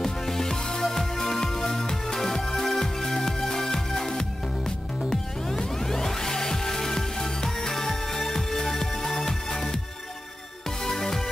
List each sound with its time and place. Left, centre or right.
0.0 s music: centre
10.8 s music: centre